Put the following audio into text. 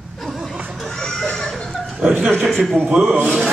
Já ti to ještě připumpuju, jo.